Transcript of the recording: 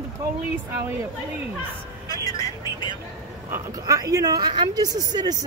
The police out here, please. What's your last name, ma'am? You know, I'm just a citizen.